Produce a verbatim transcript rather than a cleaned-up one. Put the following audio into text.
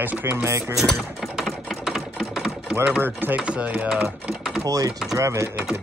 Ice cream maker, whatever takes a uh, pulley to drive it, it could.